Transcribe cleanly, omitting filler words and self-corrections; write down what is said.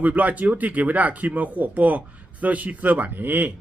ဝံၤဘျီအစ့အိၣ်တ့ၢ်က့ၤဝဲဒၣ် 28,033 ဘးန့ၣ်